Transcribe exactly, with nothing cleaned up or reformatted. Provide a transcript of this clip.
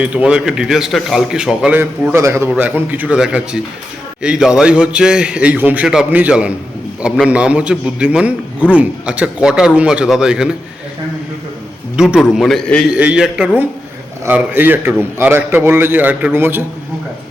তোমাদেরকে ডিটেলসটা কালকে সকালে পুরোটা দেখাতে পারবো, এখন কিছুটা দেখাচ্ছি। এই দাদাই হচ্ছে এই হোমস্টেটা আপনিই চালান, আপনার নাম হচ্ছে বুদ্ধিমান গুরুং। আচ্ছা, কটা রুম আছে দাদা এখানে? দুটো রুম, মানে এই এই একটা রুম আর এই একটা রুম, আর একটা বললে যে আরেকটা রুম আছে।